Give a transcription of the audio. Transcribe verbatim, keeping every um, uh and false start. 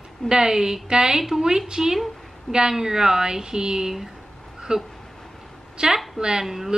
Đợi cái túi chín gần rồi thì hụp chắc lên.